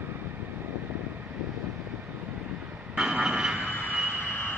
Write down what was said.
(no speech)